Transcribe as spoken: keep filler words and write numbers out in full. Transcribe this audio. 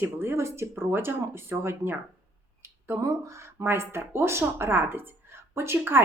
Дратівливості протягом усього дня. Тому майстер Ошо радить: почекайте.